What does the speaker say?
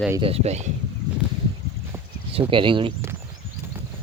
હિતેશભાઈ, શું કે રીંગણી?